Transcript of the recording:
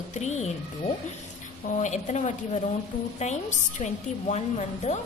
3 into எத்தனை வாட்டி வரும்? 2 டைம்ஸ் 21 வந்து.